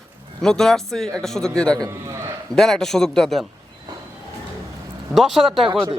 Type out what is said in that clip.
নতুন আসছি, একটা সুযোগ দিয়ে রাখেন, দেন একটা সুযোগটা দেন। 10,000 টাকা করে দিই।